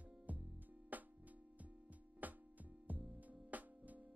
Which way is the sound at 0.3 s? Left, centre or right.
Right.